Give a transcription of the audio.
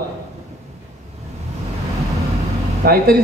काहीतरी.